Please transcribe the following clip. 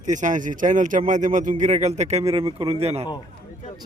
30 80. चॅनलच्या माध्यमातून गिरायकाला तर कमी रमी करून देणार. हो.